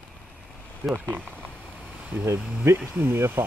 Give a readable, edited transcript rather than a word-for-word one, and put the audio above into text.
Det var sket. Vi havde væsentligt mere fart.